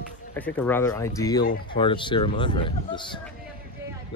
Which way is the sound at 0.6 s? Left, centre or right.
Centre.